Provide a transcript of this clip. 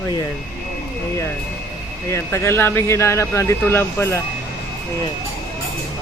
Ayan. Ayan. Ayan. Tagal namin hinanap. Nandito lang pala. Ayan.